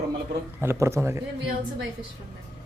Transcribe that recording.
മലപ്പുറത്തു നിന്നൊക്കെ. Even we also buy fish from them.